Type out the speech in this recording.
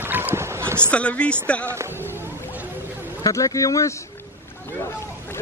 Hasta la vista. Gaat lekker, jongens? Ja.